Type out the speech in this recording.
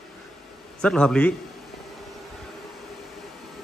Rất là hợp lý.